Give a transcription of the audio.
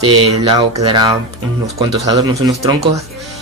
Este lado quedará unos cuantos adornos, unos troncos.